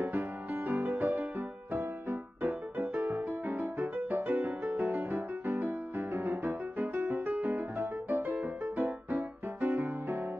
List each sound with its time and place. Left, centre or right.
0.0 s music: right